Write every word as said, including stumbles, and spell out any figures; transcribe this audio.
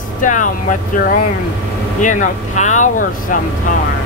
Down with your own, you know, power sometimes.